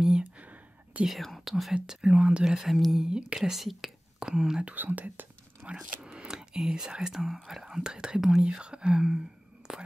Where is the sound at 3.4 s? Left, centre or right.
Centre.